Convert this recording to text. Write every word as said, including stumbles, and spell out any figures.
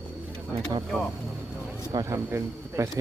นะครับผม ก็ทำเป็นประ